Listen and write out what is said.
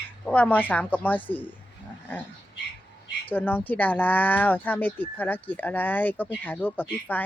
เพราะว่าม.3กับม.4ส่วนน้องธิดาลาว ถ้าไม่ติดภารกิจอะไรก็ไปถ่ายรูปกับพี่ฟ้า